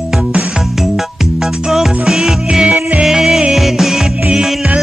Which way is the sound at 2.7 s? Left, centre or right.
Right.